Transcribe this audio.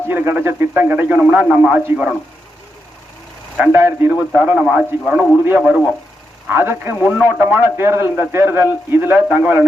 ஆட்சியில் கிடைச்ச திட்டம் கிடைக்கணும்னா நம்ம ஆட்சிக்கு வரணும். 2026 நம்ம ஆட்சிக்கு வரணும், உறுதியா வருவோம். அதுக்கு முன்னோட்டமான தேர்தல் இந்த தேர்தல். இதுல தங்கவேல்.